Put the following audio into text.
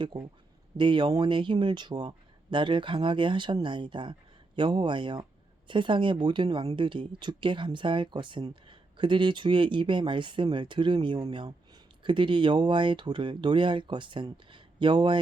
내 영혼의 힘을 주어 나를 강하게 하셨나이다. 여호와여, 세상의 모든 왕들이 주께 감사할 것은 그들이 주의 입의 말씀을 들음이오며 그들이 여호와의 도를 노래할 것은 여호와의